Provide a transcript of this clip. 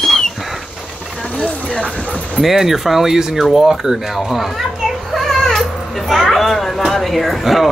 Man, you're finally using your walker now, huh? If I don't, I'm out of here. Oh.